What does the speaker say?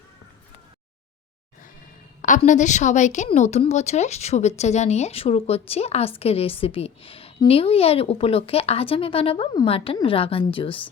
আপনাদের সবাইকে নতুন বছরের শুভেচ্ছা জানিয়ে শুরু করছি আজকের recipe. New year উপলক্ষে আজ আমি বানাবো মাটন রাগান জুস।